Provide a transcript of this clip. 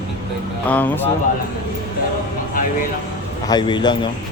Big bike. Angas, no? Baba lang. Pero pang highway lang. Highway lang, no?